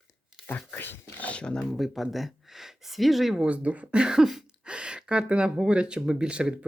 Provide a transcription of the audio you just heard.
Так, що нам випаде? Свіжий воздух. Карти нам говорять, щоб ми більше відпочивали.